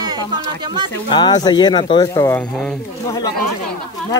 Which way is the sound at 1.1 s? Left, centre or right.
Centre.